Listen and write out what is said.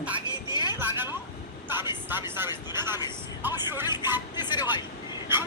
তাগিয়ে দিয়ে লাগানো তাবিজ। তাবিজ, তাবিজ, তাবিজ, দুইটা তাবিজ। আমার শরীর কাঁপতেছে রে ভাই।